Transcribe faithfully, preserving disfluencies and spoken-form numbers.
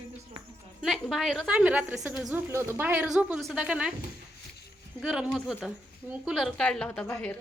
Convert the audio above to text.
नाही, बाहेरच आम्ही रात्री सगळे झोपलो होतो. बाहेर झोपून सुद्धा का नाही गरम होत होतं. मग कूलर काढला होता बाहेर.